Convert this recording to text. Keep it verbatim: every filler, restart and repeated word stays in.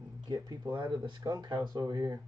Get people out of the skunk house over here.